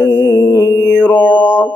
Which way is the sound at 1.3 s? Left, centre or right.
Right.